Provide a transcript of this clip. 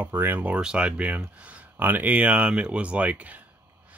Upper and lower sideband. On AM, it was like